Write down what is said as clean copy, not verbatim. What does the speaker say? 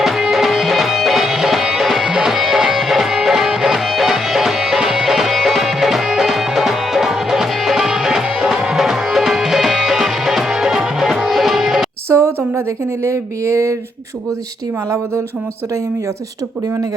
So তোমরা দেখে নিলে বিয়ের শুভদৃষ্টি, মালাবদল সমস্তটাই আমি যথেষ্ট পরিমাণে।